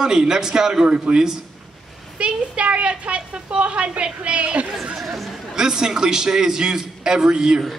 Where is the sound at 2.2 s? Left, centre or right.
Right.